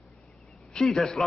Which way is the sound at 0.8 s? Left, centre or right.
Centre.